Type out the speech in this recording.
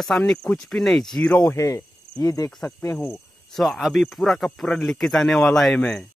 सामने कुछ भी नहीं, जीरो है, ये देख सकते हो। सो अभी पूरा का पूरा लेके जाने वाला है मैं।